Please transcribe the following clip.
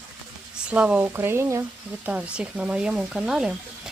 Слава Україні! Вітаю всіх на моєму каналі.